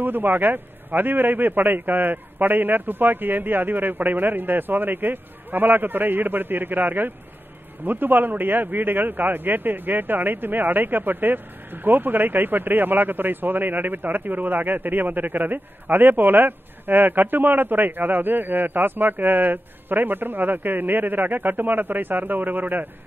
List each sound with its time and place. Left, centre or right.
0.0 s a man's voice: right